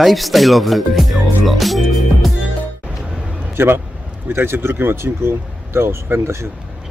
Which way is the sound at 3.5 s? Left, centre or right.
Right.